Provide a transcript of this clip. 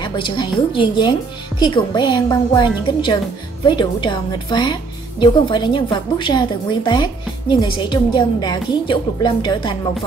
Bởi sự hài hước duyên dáng khi cùng bé An băng qua những cánh rừng với đủ trò nghịch phá. Dù không phải là nhân vật bước ra từ nguyên tác, nhưng nghệ sĩ Trung Dân đã khiến cho Úc Lục Lâm trở thành một phần.